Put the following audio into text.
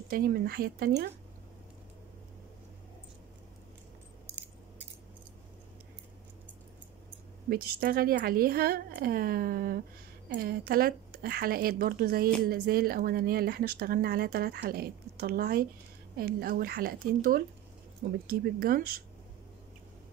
التاني من الناحية التانية. بتشتغلي عليها 3 حلقات برضو زي الأولانية اللي إحنا اشتغلنا عليها 3 حلقات. بتطلعي الأول حلقتين دول وبتجيبي الجنش.